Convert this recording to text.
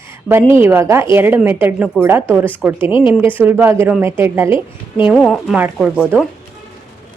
ಬನ್ನಿ, ಇವಾಗ ಎರಡು ಮೆಥಡ್ನು ಕೂಡ ತೋರಿಸ್ಕೊಡ್ತೀನಿ. ನಿಮಗೆ ಸುಲಭ ಆಗಿರೋ ಮೆಥಡ್ನಲ್ಲಿ ನೀವು ಮಾಡ್ಕೊಳ್ಬೋದು.